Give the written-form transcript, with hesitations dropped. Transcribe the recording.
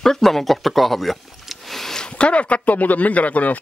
Nyt meillä on kohta kahvia. Käydään kattoo muuten, minkä näköinen on.